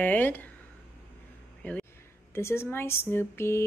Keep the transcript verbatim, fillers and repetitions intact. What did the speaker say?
Really? This is my Snoopy.